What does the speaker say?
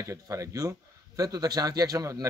Του φαραγγιού. Φέτος τα ξαναφτιάξαμε από την